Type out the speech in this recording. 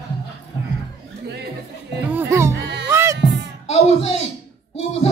What? I was 8. What was